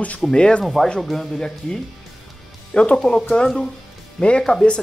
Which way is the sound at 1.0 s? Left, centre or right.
Centre.